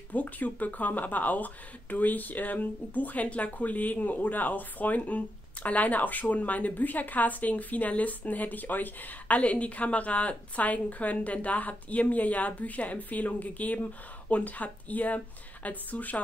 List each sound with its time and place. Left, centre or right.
0.1 s speech: left
9.4 s a woman's voice: left